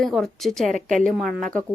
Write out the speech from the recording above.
കുറച്ച് ചെരക്കല്ല് മണ്ണൊക്കെ.